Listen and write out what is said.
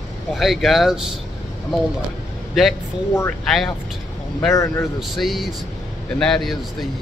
Well, hey guys, I'm on the deck 4 aft on Mariner of the Seas, and that is the